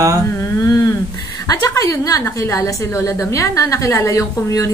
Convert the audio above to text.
At saka yun nga, nakilala si Lola Damiana, nakilala yung community.